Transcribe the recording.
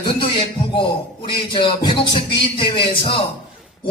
눈도 예쁘고 우리 저 백옥선 미인 대회에서.